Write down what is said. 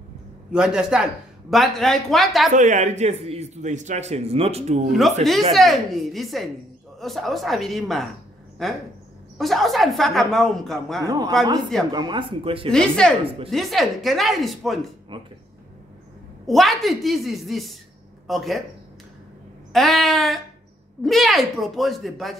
You understand? But like what happened? So your allegiance is to the instructions, not to No, listen, listen. Osabilima. Eh? Osanifaka mau mkamwa. No, I'm asking questions. Listen, listen. Can I respond? Okay. What it is is this. Okay. Me, I proposed the budget.